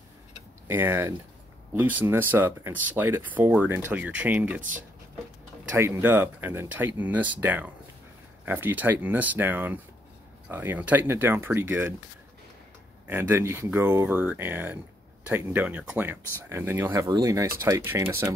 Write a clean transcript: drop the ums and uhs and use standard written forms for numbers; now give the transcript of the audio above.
and loosen this up and slide it forward until your chain gets tightened up, and then tighten this down. After you tighten this down, tighten it down pretty good, and then you can go over and tighten down your clamps, and then you'll have a really nice tight chain assembly.